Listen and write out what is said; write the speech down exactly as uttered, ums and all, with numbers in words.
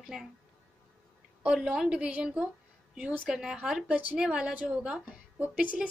रखना है और लॉन्ग डिवीजन को यूज़ करना है। हर बचने वाला जो होगा वो पिछले।